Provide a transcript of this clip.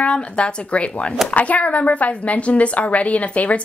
That's a great one. I can't remember if I've mentioned this already in a favorites